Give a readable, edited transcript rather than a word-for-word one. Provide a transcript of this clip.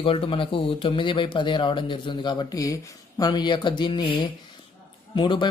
Equal to మనకు 9/10 రావడం జరుగుతుంది. కాబట్టి మనం ఈ యొక్క దీన్ని 3/